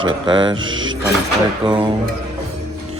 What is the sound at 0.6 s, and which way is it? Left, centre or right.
Speech, right.